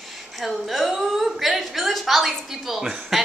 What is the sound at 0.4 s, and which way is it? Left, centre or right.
A woman's voice, centre.